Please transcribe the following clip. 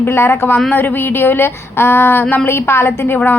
പിള്ളേരൊക്കെ വന്ന ഒരു വീഡിയോയിൽ നമ്മൾ ഈ പാലത്തിന്റെ ഇവിടെ.